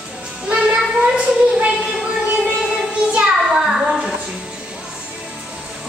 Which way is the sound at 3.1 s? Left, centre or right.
Centre.